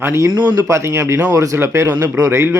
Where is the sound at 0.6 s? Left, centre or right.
Right.